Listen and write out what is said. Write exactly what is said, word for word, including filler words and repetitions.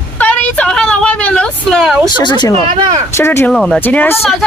待了一早上了，外面冷死了，我确实挺冷，确实挺冷的。今天。